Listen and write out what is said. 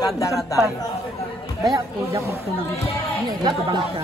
Daraday. Baya' ku, di' aku magtunang. Bangsa.